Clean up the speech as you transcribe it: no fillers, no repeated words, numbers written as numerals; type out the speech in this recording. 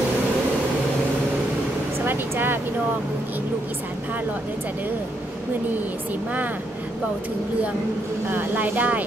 สวัสดีจ้าพี่น้อง อุ๋งอิ๋งลูกอีสานพาเลาะเด้อจ้าเด้อ มื้อนี้สิมาเว้าถึงเรื่องรายได้